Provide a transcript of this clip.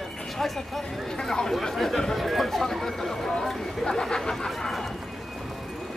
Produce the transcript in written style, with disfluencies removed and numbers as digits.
Scheiße, genau.